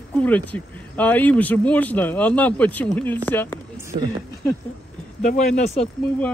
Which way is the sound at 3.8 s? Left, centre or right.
Centre.